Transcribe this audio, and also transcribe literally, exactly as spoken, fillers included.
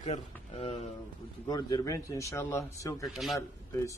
Э, в город Дербенте, иншаллах, ссылка канал, то есть.